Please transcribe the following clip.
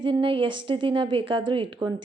ಇದನ್ನು ಎಷ್ಟು ದಿನ ಬೇಕಾದರೂ ಇಟ್ಕೊತೀವಿ.